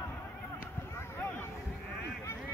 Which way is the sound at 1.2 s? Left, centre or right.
Left.